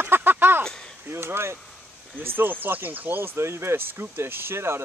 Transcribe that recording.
He was right. You're still fucking close though. You better scoop the shit out of.